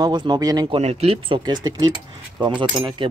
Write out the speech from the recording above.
Nuevos no vienen con el clip, so que este clip lo vamos a tener que